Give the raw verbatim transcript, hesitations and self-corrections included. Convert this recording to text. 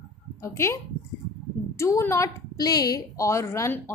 Okay. Do not play or run.